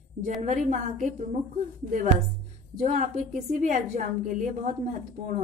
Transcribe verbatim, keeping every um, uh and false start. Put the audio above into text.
जनवरी माह के प्रमुख दिवस जो आपके किसी भी एग्जाम के लिए बहुत महत्वपूर्ण।